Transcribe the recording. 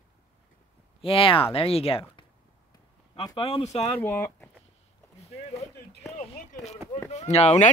Yeah, there you go. I found the sidewalk. You did? I did too. I'm looking at it right now. No, no.